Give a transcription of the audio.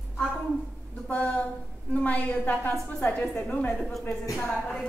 Acum, numai dacă am spus aceste nume, după prezentarea colegului,